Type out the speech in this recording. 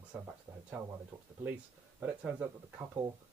Son back to the hotel while they talk to the police, but it turns out that the couple